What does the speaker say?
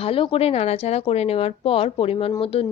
ভালো করে নাড়াচাড়া করে নেওয়ার পর পরিমাণ মতো।